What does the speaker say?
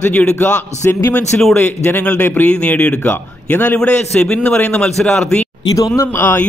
എടുക്കുക, സെന്റിമെന്റ്സിലൂടെ ജനങ്ങളുടെ പ്രീതി നേടിയെടുക്കുക. എന്നാൽ ഇവിടെ സെബിൻ എന്ന് പറയുന്ന മത്സരാർത്ഥി ഇതൊന്നും